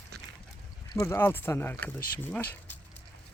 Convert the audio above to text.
Burada 6 tane arkadaşım var.